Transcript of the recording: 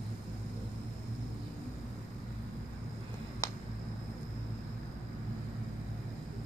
(no speech)